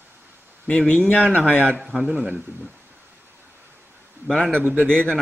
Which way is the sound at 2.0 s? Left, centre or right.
Right.